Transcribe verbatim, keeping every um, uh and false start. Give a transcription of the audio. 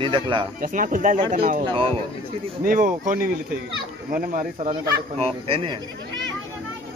ନି ଦେଖଲା। ଚଷମା ଖୁଲତା ଦେଖତା ନା। ହଁ। ନି ବୋ, ଖନି ମିଲି ଥାଇ। ମାନେ ମାରି ସରାନେ ତାପରେ ଖନି। ହଁ, ଏନେ।